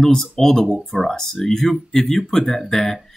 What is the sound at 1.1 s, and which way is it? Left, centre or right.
Speech, centre.